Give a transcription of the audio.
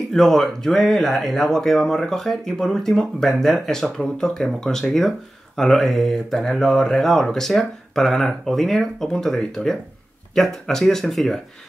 Luego llueve, el agua que vamos a recoger y por último vender esos productos que hemos conseguido, tenerlos regados o lo que sea, para ganar o dinero o puntos de victoria. Ya está, así de sencillo es.